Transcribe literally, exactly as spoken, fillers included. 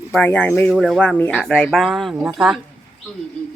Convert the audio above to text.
ป้าย่าไม่รู้เลยว่ามีอะไรบ้างนะคะ อืมอืม